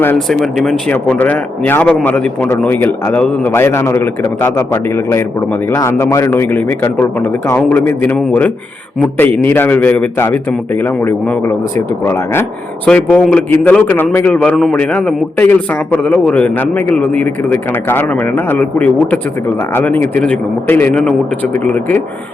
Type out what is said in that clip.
Alzheimer, dementia போன்ற ஞாபக மறதி போன்ற நோய்கள், அதாவது இந்த வயதானவர்களுக்கு நம்ம தாத்தா பாட்டிகளுக்கெல்லாம் ஏற்படும் பார்த்தீங்களா, அந்த மாதிரி நோய்களையுமே கண்ட்ரோல் பண்ணுறதுக்கு அவங்களுமே தினமும் ஒரு முட்டை நீராவில் வேக வைத்து அவித்த முட்டைகளை அவங்களுடைய உணவுகளை வந்து சேர்த்துக்கொள்ளலாங்க. ஸோ இப்போ உங்களுக்கு இந்த அளவுக்கு நன்மைகள் வரணும் அப்படின்னா அந்த முட்டைகள் சாப்பிட்றதுல ஒரு நன்மைகள் வந்து இருக்கிறதுக்கான காரணம் என்னென்னா அதில் இருக்கக்கூடிய ஊட்டச்சத்துக்கள் தான். அதை நீங்கள் தெரிஞ்சுக்கணும். முட்டையில் என்னென்ன ஊட்டச்சத்துக்கள் இருக்குது,